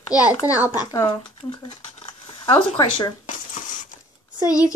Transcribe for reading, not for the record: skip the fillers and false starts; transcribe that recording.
Yeah, it's an alpaca. Oh, okay. I wasn't quite sure. So you